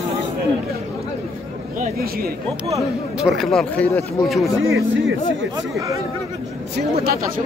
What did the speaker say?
غادي يجي. تبارك الله الخيرات موجودة. سير سير سير سير سير ما تعطيش.